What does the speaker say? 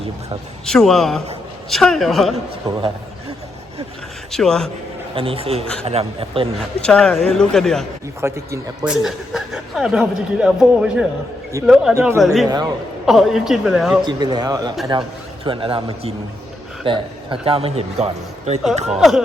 อีฟครับ ชัวร์ใช่เหรอ ชัวร์ ชัวร์ อันนี้คืออดัมแอปเปิลครับ ใช่ลูกกระเดือก อีฟเขาจะกินแอปเปิล อาดัมจะกินแอปเปิลไม่ใช่เหรอ อีฟ แล้วอาดัม อีฟกินไป แบบรีบ แล้ว อ๋ออีฟกินไปแล้ว อีฟกินไปแล้วแล้วอดัมชวนอดัมมากิน แต่พระเจ้าไม่เห็นก่อนก็เลยติดคอ